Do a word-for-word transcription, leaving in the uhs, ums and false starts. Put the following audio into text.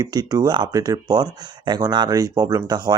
Fifty two আপডেটের পর এখন আর এই প্রবলেমটা হয়।